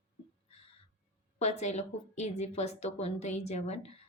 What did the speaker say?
पचायला खूप इझी पचतो कोणतंही जेवण.